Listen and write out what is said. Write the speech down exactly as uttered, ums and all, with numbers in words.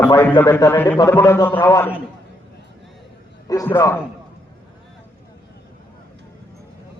పాయింట్లో పెట్టాలండి. పదమూడవ జత రావాలి, తీసుకురావాలి.